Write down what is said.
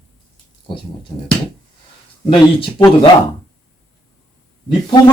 보시면 것처럼 이렇게. 근데 이 직보드가 리폼을